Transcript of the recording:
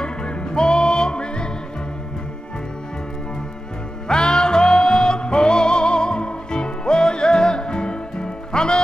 Before me. Pharaoh's host, oh yeah, coming.